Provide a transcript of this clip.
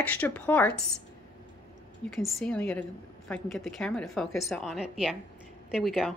Extra parts, you can see, let me get if I can get the camera to focus on it. Yeah, there we go.